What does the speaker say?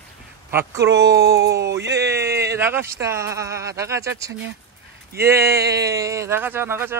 밖으로 예 나갑시다. 나가자 찬이야. 예 나가자 나가자.